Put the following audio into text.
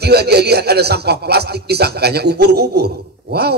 Tiba dia lihat ada sampah plastik, disangkanya ubur-ubur. Wow.